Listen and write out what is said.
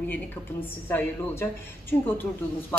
Yeni kapınız size hayırlı olacak. Çünkü oturduğunuz